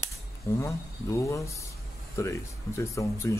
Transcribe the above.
Uma, duas, três. Não sei se estão conseguindo.